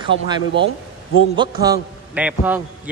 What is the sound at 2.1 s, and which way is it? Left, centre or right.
Speech, centre.